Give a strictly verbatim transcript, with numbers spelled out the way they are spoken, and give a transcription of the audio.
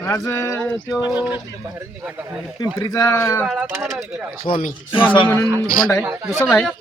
आज अं, तो पिंपरीचा स्वामी. स्वामी म्हणून कोंड आहे, दुसराच आहे.